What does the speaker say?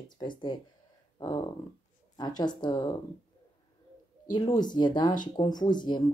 Peste această iluzie, da? Și confuzie.